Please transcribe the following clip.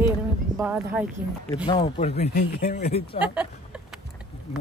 देर में बाद हाइकिंग। इतना ऊपर भी नहीं है मेरी।